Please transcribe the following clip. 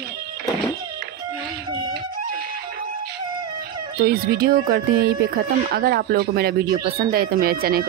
तो इस वीडियो को करते हैं यहीं पे ख़त्म। अगर आप लोगों को मेरा वीडियो पसंद आए तो मेरे चैनल को।